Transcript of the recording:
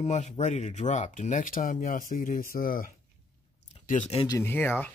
Much ready to drop. The next time y'all see this engine here,